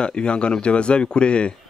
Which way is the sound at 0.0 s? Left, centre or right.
Left.